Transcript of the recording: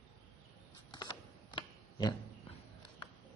Ya.